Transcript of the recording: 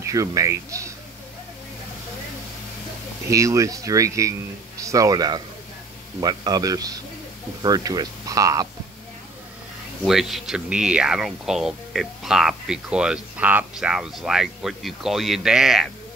Mates, he was drinking soda, what others refer to as pop, which to me, I don't call it pop because pop sounds like what you call your dad.